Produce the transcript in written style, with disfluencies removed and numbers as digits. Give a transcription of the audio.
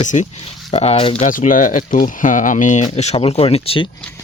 আর গাছগুলো একটু আমি সবল করে নিচ্ছি।